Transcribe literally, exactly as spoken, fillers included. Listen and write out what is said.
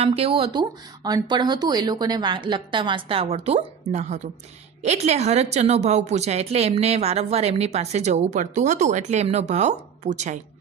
કેવું હતું? અનપઢ હતું. એ લોકોને લખતા વાંચતા આવડતું ન હતું, એટલે હરખચંદનો ભાવ પૂછાય. એટલે એમને વારંવાર એમની પાસે જવું પડતું હતું, એટલે એમનો ભાવ પૂછાય.